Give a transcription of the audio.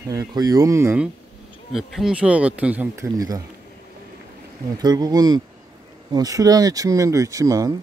거의 없는 평소와 같은 상태입니다. 결국은 수량의 측면도 있지만